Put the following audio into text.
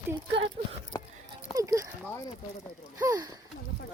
ते. नाही नाही, तेवढं काय प्रॉब्लेम.